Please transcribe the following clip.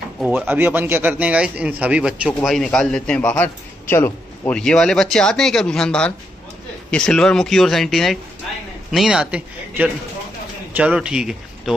और अभी अपन क्या करते हैं गाइस, इन सभी बच्चों को भाई निकाल लेते हैं बाहर। चलो, और ये वाले बच्चे आते हैं क्या रुशान बाहर? ये सिल्वर मुखी और सेंटीनाइट नहीं आते। चलो ठीक है। तो।